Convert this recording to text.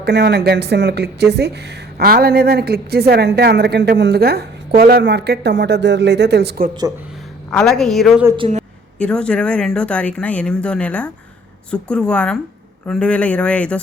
పక్కనే ఉన్న గంట సింబల్ క్లిక్ చేసి ఆల్ అనే దాన్ని క్లిక్ చేశారంటే అందరికంటే ముందుగా కోలార్ మార్కెట్ టమాటా ధరలు అయితే తెలుసుకోవచ్చు. అలాగే ఈరోజు వచ్చింది, ఈరోజు 22వ తారీఖున 8వ నెల శుక్రవారం 2025.